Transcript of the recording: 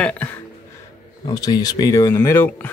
Also your speedo in the middle.